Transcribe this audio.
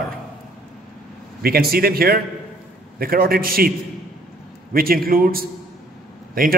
We can see them here. The carotid sheath, which includes the